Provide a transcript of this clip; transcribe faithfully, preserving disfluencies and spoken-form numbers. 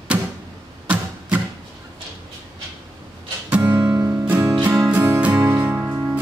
(no speech)